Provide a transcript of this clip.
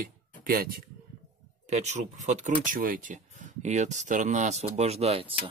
5. 5 шурупов откручиваете, и эта сторона освобождается.